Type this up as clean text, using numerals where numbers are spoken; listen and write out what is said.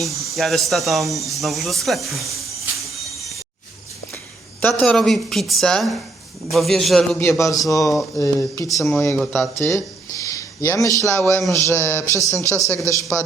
Jadę z tatą znowu do sklepu. Tato robi pizzę, bo wie, że lubię bardzo pizzę mojego taty. Ja myślałem, że przez ten czas, jak deszcz pada,